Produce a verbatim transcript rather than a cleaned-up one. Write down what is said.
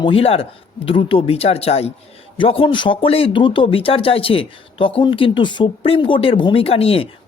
মহিলার দ্রুত বিচার চাই। যখন সকলেই দ্রুত বিচার চাইছে, তখন কিন্তু সুপ্রিম কোর্টের ভূমিকা নিয়ে।